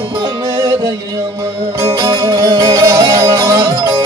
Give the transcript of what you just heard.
Nereye aman.